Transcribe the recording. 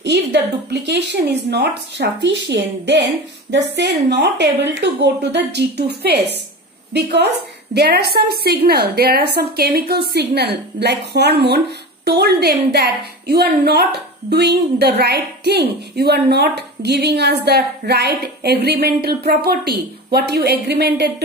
If the duplication is not sufficient, then the cell not able to go to the G2 phase, because there are some signal, there are some chemical signal like hormone told them that you are not doing the right thing, you are not giving us the right agreemental property, what you agreemented.